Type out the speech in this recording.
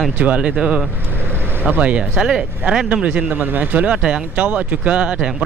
Yang jual itu apa ya? Saya random di sini teman-teman. Yang jual ada yang cowok juga, ada yang